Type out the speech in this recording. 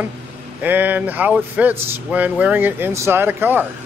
and how it fits when wearing it inside a car.